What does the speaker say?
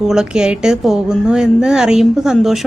സ്കൂളൊക്കെ ആയിട്ട് പോകുന്നു എന്ന് അറിയുമ്പോൾ സന്തോഷം.